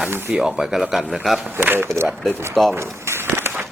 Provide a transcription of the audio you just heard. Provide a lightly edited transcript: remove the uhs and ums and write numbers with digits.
ที่ออกไปก็แล้วกันนะครับ จะได้ปฏิบัติได้ถูกต้อง